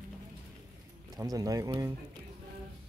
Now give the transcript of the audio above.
Tons of Nightwing.